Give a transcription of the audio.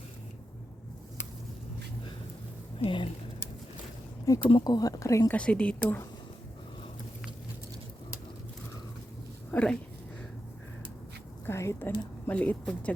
Ayan. May kumukuha ka rin kasi dito. Aray. Kahit ano, maliit pagtiyaga.